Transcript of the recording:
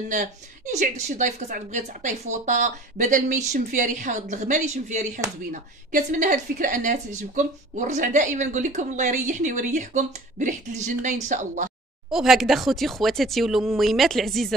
يجي عندك شي ضيف كتبغي تعطيه فوطه، بدل ما يشم فيها ريحه الغمال يشم فيها ريحه زوينة. كنتمنى هذه الفكرة انها تعجبكم، ونرجع دائما نقول لكم الله يريحني ويريحكم بريحه الجنة ان شاء الله. وبهكذا خوتي خواتاتي والميمات العزيزة.